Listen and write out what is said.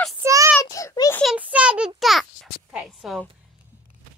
Said we can set it up. Okay, so.